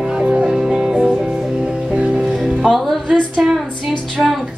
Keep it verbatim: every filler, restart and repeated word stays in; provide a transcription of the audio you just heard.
All of this town seems drunk.